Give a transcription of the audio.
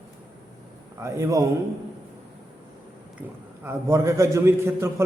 এবং বর্গাকার জমির ক্ষেত্রফল।